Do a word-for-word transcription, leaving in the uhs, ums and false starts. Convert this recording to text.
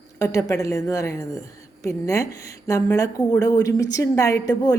ഒറ്റപ്പെടൽ എന്ന് പറയുന്നത്. പിന്നെ നമ്മളെ കൂടെ ഒരുമിച്ചുണ്ടായിട്ട് പോലും.